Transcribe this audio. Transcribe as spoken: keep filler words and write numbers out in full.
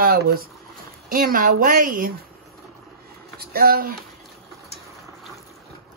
I was in my way and stuff.